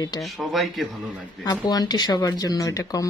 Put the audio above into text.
এটা সবাইকে ভালো লাগবে, আপু আন্টি সবার জন্য এটা কম।